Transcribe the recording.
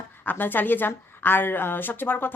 আপনারা চালিয়ে যান। আর সবচেয়ে বড় কথা।